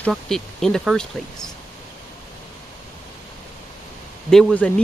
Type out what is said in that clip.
Constructed in the first place. There was a